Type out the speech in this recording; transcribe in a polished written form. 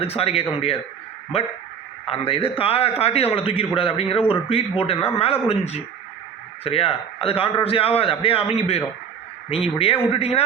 அதுக்கு சாரி கேட்க முடியாது. பட் அந்த இது காட்டி அவங்கள தூக்கிடக்கூடாது அப்படிங்கிற ஒரு ட்வீட் போட்டேன்னா மேலே முடிஞ்சிச்சு, சரியா? அது கான்ட்ரவர்சி ஆகாது, அப்படியே அமுங்கி போயிடும். நீங்கள் இப்படியே விட்டுட்டீங்கன்னா.